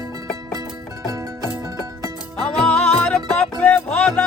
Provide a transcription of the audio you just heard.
আমার পাপে ভরা।